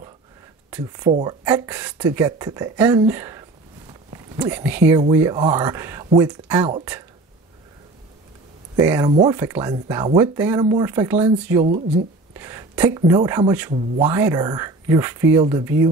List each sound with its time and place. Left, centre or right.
0.7 s speech: centre
8.7 s speech: centre
11.6 s speech: right
12.4 s speech: centre